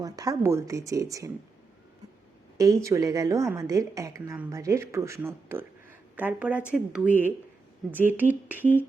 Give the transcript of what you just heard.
কথা বলতে চেয়েছেন। এই চলে গেল আমাদের 1 নম্বরের প্রশ্ন উত্তর। তারপর আছে 2-এ, যেটি ঠিক।